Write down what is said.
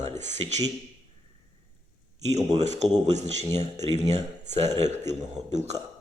Аналіз сечі і обов'язково визначення рівня С-реактивного білка.